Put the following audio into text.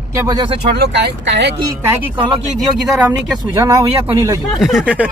के वजह से छोड़ लो, काहे की कहलो कि दियो गिदर हमनी के सूझा ना भैया तो नहीं लजो।